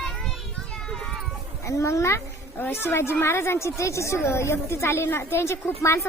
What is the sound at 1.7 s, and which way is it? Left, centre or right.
Speech, left.